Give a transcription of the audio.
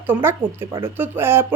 তোমরা করতে পারো। তো।